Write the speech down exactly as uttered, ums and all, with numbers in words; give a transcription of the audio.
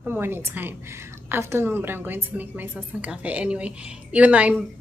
Morning time, afternoon, but I'm going to make myself some coffee anyway. Even though I'm